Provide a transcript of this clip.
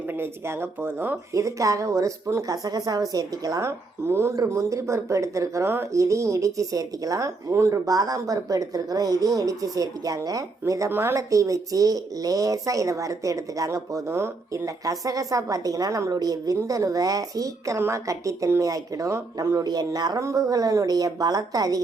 பண்ணி வச்சுக்காங்க போதும். இதுக்காக ஒரு ஸ்பூன் கசகசாவை சேர்த்திக்கலாம். 3 முந்திரி பருப்பு எடுத்திருக்கிறோம், இதையும் இடித்து சேர்த்திக்கலாம். 3 பாதாம் பருப்பு எடுத்திருக்கிறோம், இதையும் இடித்து சேர்த்திக்காங்க. மிதமான தீ வச்சு லேசாக இதை வறுத்து எடுத்துக்காங்க போதும். இந்த கசகசா பார்த்தீங்கன்னா நம்மளுடைய விந்தணுவை சீக்கிரமாக கட்டித்தன்மையாக்கிடும். நம்மளுடைய நரம்புகளினுடைய பலத்தை.